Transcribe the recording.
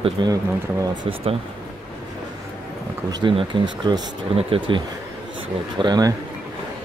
5 minút nám trvala cesta. Ako vždy na King's Cross turnikety sú otvorené.